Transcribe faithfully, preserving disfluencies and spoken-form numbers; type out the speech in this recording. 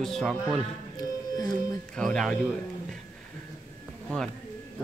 สองคน เขาดาวอยู่ ฮอด